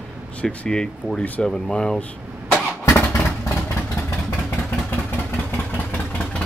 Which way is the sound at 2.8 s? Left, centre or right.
Left.